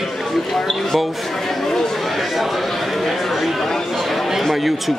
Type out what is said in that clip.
Both. My YouTube.